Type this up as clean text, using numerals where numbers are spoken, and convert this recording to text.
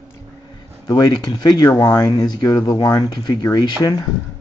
The way to configure Wine is you go to the Wine configuration.